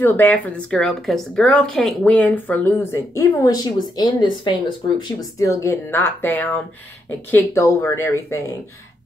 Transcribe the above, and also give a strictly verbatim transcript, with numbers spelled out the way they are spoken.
Feel bad for this girl because the girl can't win for losing. Even when she was in this famous group, she was still getting knocked down and kicked over and everything.